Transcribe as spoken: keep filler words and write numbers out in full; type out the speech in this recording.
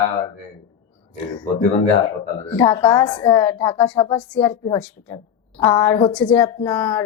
প্রতিবন্ধী হাসপাতালে। ঢাকা আহ, Dhaka Savar CRP hospital. আর হচ্ছে যে আপনার।